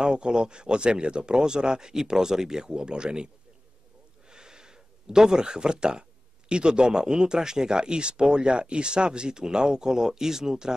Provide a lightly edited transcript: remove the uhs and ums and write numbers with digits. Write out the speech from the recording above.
Naokolo, od zemlje do prozora, i prozori bjehu obloženi. Do vrh vrta i do doma unutrašnjega i spolja i sav zid unaokolo, iznutra.